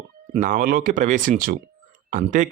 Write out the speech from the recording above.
నావలోకి ప్రవేశించు. అంతే.